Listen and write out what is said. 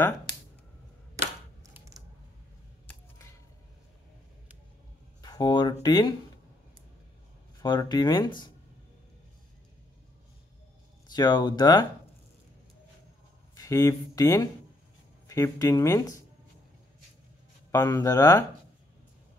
14, 40 means 14, 15, 15 means 15।